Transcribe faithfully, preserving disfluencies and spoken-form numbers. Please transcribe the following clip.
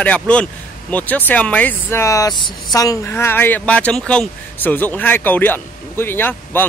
Đẹp luôn. Một chiếc xe máy xăng hai ba chấm không sử dụng hai cầu điện quý vị nhá. Vâng.